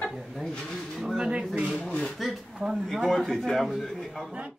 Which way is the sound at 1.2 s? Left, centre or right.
Right.